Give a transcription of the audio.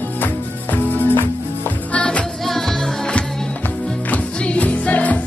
I'm alive. Jesus.